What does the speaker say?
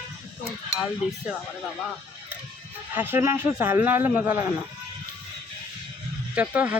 তো ঝাল দিচ্ছে বাবারে বাবা। হাঁসের মাংস ঝাল না হলে মজা লাগে না। যত।